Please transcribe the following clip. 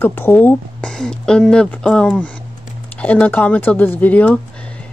A poll in the comments of this video.